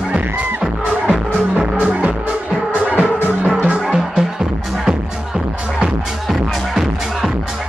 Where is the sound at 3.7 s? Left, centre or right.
Right.